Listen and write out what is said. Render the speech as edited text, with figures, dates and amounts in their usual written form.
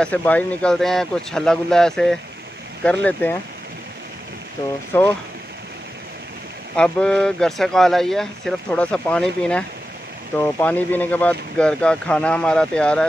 ऐसे बाहर निकलते हैं, कुछ हल्ला गुल्ला ऐसे कर लेते हैं। तो अब घर से कॉल आई है, सिर्फ थोड़ा सा पानी पीना है। तो पानी पीने के बाद घर का खाना हमारा तैयार है।